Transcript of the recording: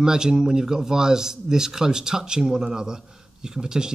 Imagine when you've got vias this close touching one another, you can potentially